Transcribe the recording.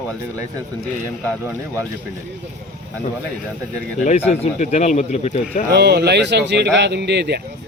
వాళ్ళ దగ్గర లైసెన్స్ ఉంది, ఏం కాదు అని వాళ్ళు చెప్పింది. అందువల్ల ఇదంతా జరిగింది. లైసెన్స్ ఉంటే జనాల మధ్యలో పెట్టవచ్చా? లైసెన్స్ ఈడు కాదు ఉండేది.